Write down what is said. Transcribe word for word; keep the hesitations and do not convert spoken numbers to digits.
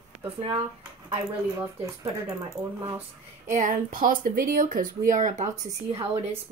But for now, I really love this, better than my old mouse. And pause the video because we are about to see how it is.